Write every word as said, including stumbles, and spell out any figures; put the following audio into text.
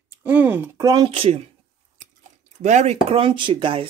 Mmm, crunchy. Very crunchy, guys.